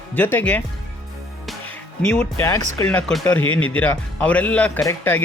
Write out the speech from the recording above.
ಜೊತೆಗೆ ನೀವು ಟ್ಯಾಕ್ಸ್ಗಳನ್ನ ಕಟ್ಟೋರು ಏನಿದ್ದೀರಾ, ಅವರೆಲ್ಲ ಕರೆಕ್ಟಾಗಿ.